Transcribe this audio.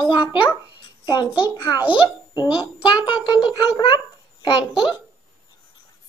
आप लोग 25 ने क्या आता है 25 के बाद 20।